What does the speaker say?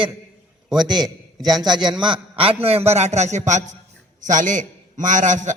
होते, ज्यांचा जन्म 8 नोव्हेंबर 1805 साली महाराष्ट्र.